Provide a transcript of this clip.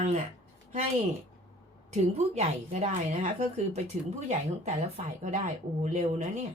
อ่ะให้ ถึงผู้ใหญ่ก็ได้นะคะ ก็คือไปถึงผู้ใหญ่ของแต่ละฝ่ายก็ได้โอ้เร็วนะเนี่ย